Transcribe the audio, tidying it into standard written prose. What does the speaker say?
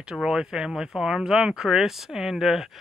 To Roy Family Farms. I'm Chris, and